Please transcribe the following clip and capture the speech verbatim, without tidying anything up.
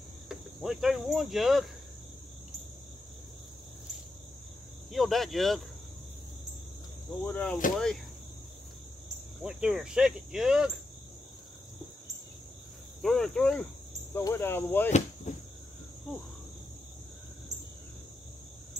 Went through one jug. Killed that jug. Throw it out of the way. Went through our second jug. Through and through. Throw it out of the way. Whew.